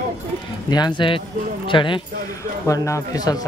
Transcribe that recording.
ध्यान से चढ़ें वरना फिसल सकते।